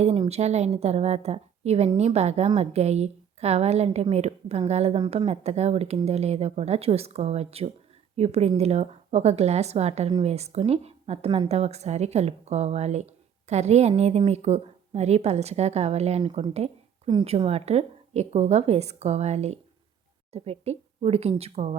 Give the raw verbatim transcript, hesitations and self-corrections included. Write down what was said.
ఐదు నిమిషాలు అయిన తర్వాత ఇవన్నీ బాగా మగ్గాయి. కావాలంటే మీరు బంగాళదుంప మెత్తగా ఉడికిందో లేదో కూడా చూసుకోవచ్చు. ఇప్పుడు ఇందులో ఒక గ్లాస్ వాటర్ని వేసుకుని మొత్తం అంతా ఒకసారి కలుపుకోవాలి. కర్రీ అనేది మీకు మరీ పలచగా కావాలి అనుకుంటే కొంచెం వాటర్ ఎక్కువగా వేసుకోవాలి. పెట్టి ఉడికించుకోవాలి.